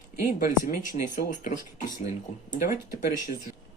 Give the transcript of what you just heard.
І бальзамічний соус трошки кислинку. Давайте тепер ще.